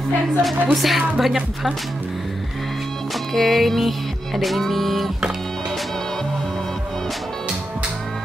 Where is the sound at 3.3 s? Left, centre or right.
Centre.